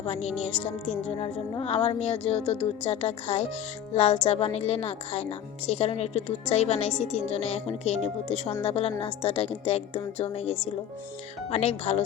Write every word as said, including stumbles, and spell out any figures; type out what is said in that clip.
বানিয়ে নিয়ে আসলাম তিনজনের জন্য। আমার মেয়ে যেহেতু দুধ চাটা খায়, লাল চা বানাইলে না খায় না, সে কারণে একটু দুধ চাই বানাইছি, তিনজনে এখন খেয়ে নেবো। তো সন্ধ্যাবেলার নাস্তাটা কিন্তু একদম জমে গেছিলো, অনেক ভালো।